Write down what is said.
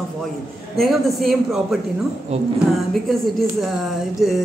Of oil. They have the same property, no? Okay. Because it.